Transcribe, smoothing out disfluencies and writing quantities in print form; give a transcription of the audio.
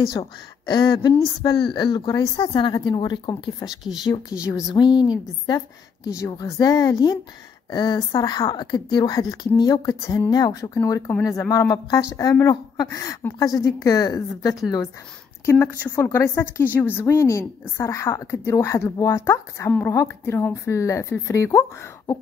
بالنسبة للكريصات أنا غادي نوريكم كيفاش كيجيو زوينين بزاف، كيجيو غزالين. صراحة كدير واحد الكمية وكتهناو. شوف كنوريكم هنا زعما راه ما بقاش املو ما بقاش هذيك زبدة اللوز. كما كتشوفوا الكريصات كيجيو زوينين صراحة. كديروا واحد البواطه كتعمروها وكديروهم في الفريغو.